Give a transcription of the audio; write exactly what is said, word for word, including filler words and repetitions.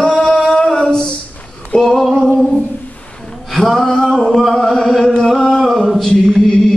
Oh, how I love Jesus.